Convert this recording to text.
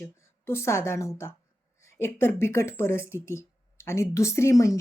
तो साधा नव्हता. एकतर बिकट परिस्थिती आणि दुसरी म्हणजे.